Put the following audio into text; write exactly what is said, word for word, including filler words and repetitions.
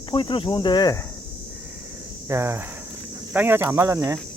포인트는 좋은데, 야, 땅이 아직 안 말랐네.